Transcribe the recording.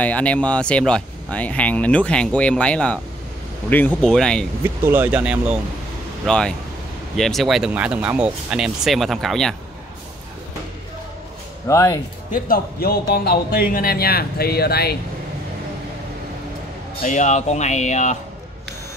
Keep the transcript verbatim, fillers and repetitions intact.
Anh em xem rồi. Đấy, hàng nước hàng của em lấy là riêng hút bụi này Victor cho anh em luôn. Rồi giờ em sẽ quay từng mã từng mã một, anh em xem và tham khảo nha. Rồi tiếp tục vô con đầu tiên anh em nha. Thì ở đây thì uh, con này uh,